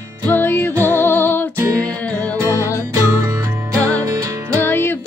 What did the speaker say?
Твоего тела, доктор твоего.